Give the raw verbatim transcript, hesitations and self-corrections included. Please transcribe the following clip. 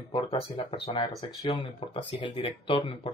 Importa si es la persona de recepción, no importa si es el director, no importa.